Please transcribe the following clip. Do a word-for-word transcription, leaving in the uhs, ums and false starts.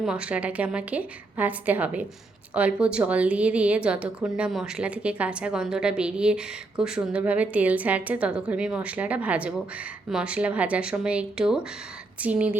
মশলাটাকে আমাকে ভাজতে হবে। অল্প জল দিয়ে দিয়ে যতক্ষণ না মশলা থেকে কাঁচা গন্ধটা বেরিয়ে খুব সুন্দরভাবে তেল ছাড়ছে, ততক্ষণ আমি মশলাটা ভাজবো। মশলা ভাজার সময় একটু চিনি।